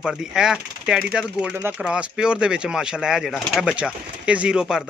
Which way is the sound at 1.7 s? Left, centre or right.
Centre.